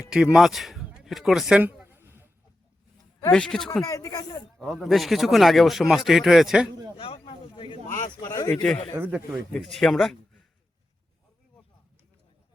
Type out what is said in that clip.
একটি মাছ হিট করেছেন বেশ কিছুক্ষণ আগে অবশ্য মাছটি হিট হয়েছে। এই যে দেখছি আমরা।